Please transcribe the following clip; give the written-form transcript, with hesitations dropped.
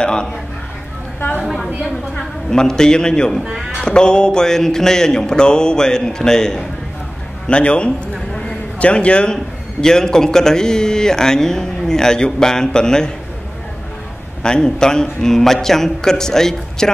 អត់មិនទៀងទេញោម បដូរវេនគ្នាញោម បដូរវេនគ្នាណាញោម។ អញ្ចឹងយើងកុំគិតអី អញអាយុបានប៉ុណ្ណេះ អញមិនតន់មិនចាំគិតស្អីច្រើន។